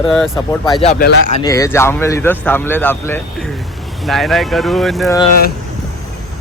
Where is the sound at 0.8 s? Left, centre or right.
Left.